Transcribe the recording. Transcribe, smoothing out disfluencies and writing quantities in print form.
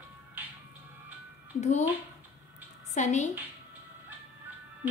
धूप, सनी।